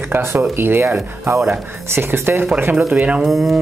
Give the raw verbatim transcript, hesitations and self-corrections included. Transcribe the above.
Caso ideal. Ahora, si es que ustedes, por ejemplo, tuvieran un